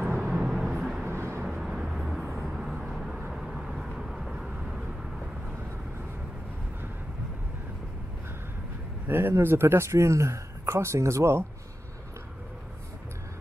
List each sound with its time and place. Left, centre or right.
0.0 s vehicle: right
0.3 s vehicle: centre
1.0 s vehicle: right
1.6 s vehicle: centre
9.0 s a sound: right
9.4 s speech: right